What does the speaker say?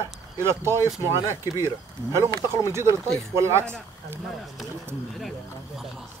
إلى الطائف معاناة كبيرة. هل هم انتقلوا من جدة للطائف ولا العكس؟